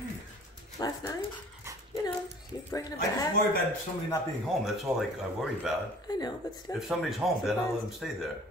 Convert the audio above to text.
Last night? You know, you bringing it back. I just worry about somebody not being home. That's all I worry about. I know, but still. If somebody's home, then I'll let them stay there.